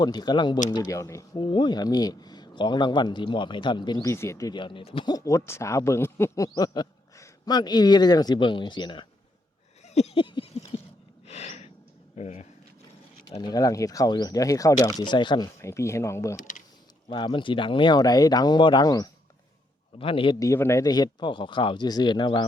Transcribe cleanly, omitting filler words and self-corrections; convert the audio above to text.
คนที่กำลังเบิ่งอยู่เดี๋ยวนี้ โอ้ย หามีของรางวัลที่มอบให้ท่านเป็นพิเศษอยู่เดี๋ยวนี้ อดสาเบิ่ง มักอีหลีได้จั่งสิเบิ่งจั่งซี้นะ อันนี้กำลังเฮ็ดเคราอยู่ เดี๋ยวเฮ็ดเคราแล้วสิใส่คันให้พี่ให้น้องเบิ่ง ว่ามันสิดังแนวใด ดังบ่ดัง บ่ทันได้เฮ็ดดีปานใด แต่เฮ็ดพอคร่าวๆ ซื่อๆ นะ ว่า